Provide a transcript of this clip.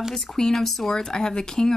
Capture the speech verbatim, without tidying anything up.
This Queen of Swords. I have the King